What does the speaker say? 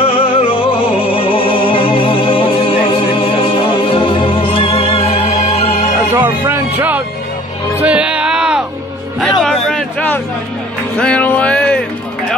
That's our friend Chuck. See ya! That's our friend Chuck singing away.